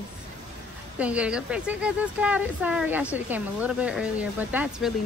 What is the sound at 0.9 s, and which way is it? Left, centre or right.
A woman's voice, centre.